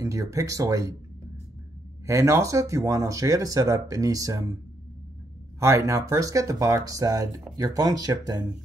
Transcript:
into your Pixel 8. And also, if you want, I'll show you how to set up an eSIM. Alright, now first get the box that your phone shipped in.